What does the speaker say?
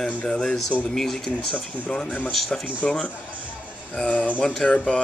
And there's all the music and stuff you can put on it, and how much stuff you can put on it. 1 terabyte.